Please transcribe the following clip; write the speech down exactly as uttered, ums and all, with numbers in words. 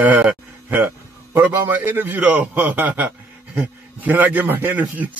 What about my interview, though? Can I get my interview?